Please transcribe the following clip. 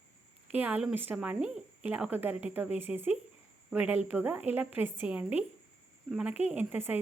ఈ ఆలు మిశ్రమాన్ని ఇలా ఒక గరిటెతో వేసేసి వెడల్పుగా ఇలా ప్రెస్ చేయండి. మనకి ఎంత సైజు.